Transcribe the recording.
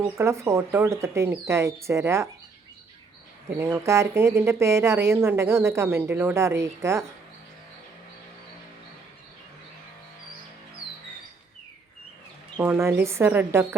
പൂക്കളെ ഫോട്ടോ എടുത്തിട്ട് എനിക്ക് അയച്ചുതരാം. പിന്നെ നിങ്ങൾക്ക് ആർക്കെങ്കിലും ഇതിന്റെ പേരറിയുന്നുണ്ടെങ്കിൽ ഒന്ന് കമൻറ്റിലൂടെ അറിയിക്കുക. മൊണാലിസ റെഡൊക്കെ.